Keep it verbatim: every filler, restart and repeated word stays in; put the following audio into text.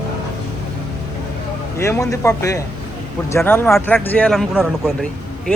ఏముంది పప్పి, ఇప్పుడు జనాలను అట్రాక్ట్ చేయాలనుకున్నారు అనుకోండి.